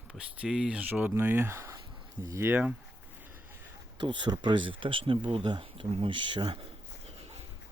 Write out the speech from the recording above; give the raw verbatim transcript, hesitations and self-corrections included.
Постій, жодної є. Тут сюрпризів теж не буде, тому що.